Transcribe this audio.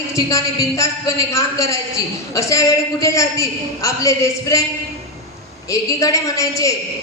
ठिकाणी बिनधास्तपणे घाण करायची. अशा वेळी कुठे जाती आपले देशप्रेम? एकीकडे म्हणायचे.